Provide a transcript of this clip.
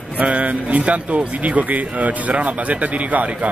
Intanto vi dico che ci sarà una basetta di ricarica.